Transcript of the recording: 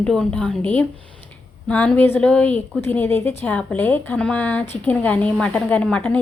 ఉంటామండి. నాన్ వెజ్లో ఎక్కువ తినేది అయితే చేపలే. కనుమ చికెన్ కానీ మటన్ కానీ, మటన్.